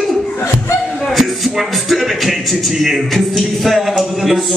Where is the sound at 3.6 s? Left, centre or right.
Centre.